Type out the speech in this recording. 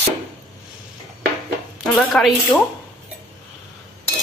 நல்லா கரையிட்டும்.